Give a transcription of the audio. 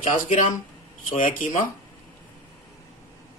50 ग्राम सोया कीमा।